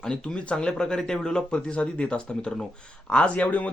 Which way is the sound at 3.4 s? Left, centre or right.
Left.